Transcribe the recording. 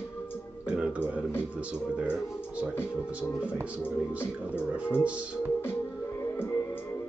I'm gonna go ahead and move this over there so I can focus on the face. And we're gonna use the other reference.